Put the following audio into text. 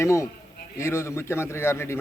మేము ఈరోజు ముఖ్యమంత్రి గారిని డిమాండ్.